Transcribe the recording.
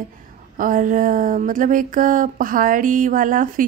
और मतलब एक पहाड़ी वाला।